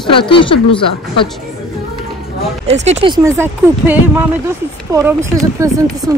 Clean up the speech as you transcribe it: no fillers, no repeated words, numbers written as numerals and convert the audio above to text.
Ty jeszcze bluza, chodź. Skończyliśmy zakupy, mamy dosyć sporo. Myślę, że prezenty są